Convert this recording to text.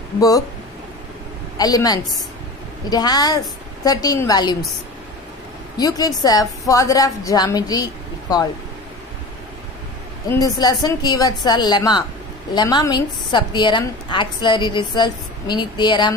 Book Elements. It has 13 volumes. Euclid's a father of geometry called. In this lesson, keywords are lemma. Lemma means subtheorem, auxiliary results, mini theorem.